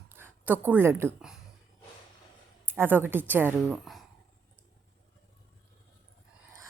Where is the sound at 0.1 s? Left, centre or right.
Centre.